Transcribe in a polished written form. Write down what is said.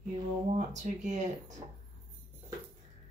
You will want to get